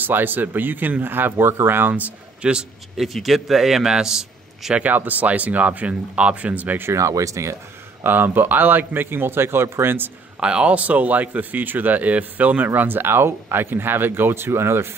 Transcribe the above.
Slice it, but you can have workarounds. Just if you get the AMS, check out the slicing options, make sure you're not wasting it. But I like making multicolor prints. I also like the feature that if filament runs out, I can have it go to another